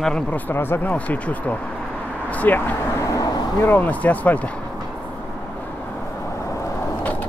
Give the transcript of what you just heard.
Наверное, просто разогнался и чувствовал все неровности асфальта.